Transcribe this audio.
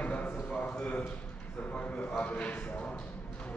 Să facă adresa.